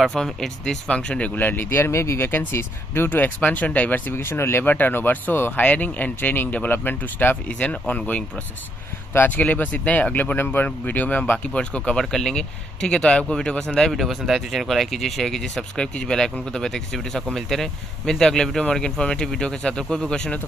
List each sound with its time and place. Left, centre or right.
0.0 s speech: centre
1.3 s speech: left
13.9 s speech: centre